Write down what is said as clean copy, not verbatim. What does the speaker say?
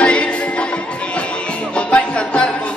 Y nos va a encantar con